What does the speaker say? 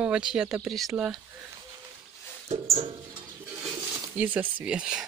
Чья-то пришла. И за свет.